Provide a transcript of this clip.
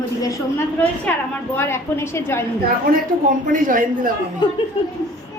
ওদিকে সোমনাথ রয়েছে, আর আমার বর এখন এসে জয়েন দিল। এখন একটা কোম্পানি জয়েন দিলাম আমি।